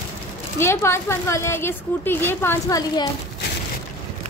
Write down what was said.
ये 5-5 वाले हैं। ये स्कूटी ये 5 वाली है।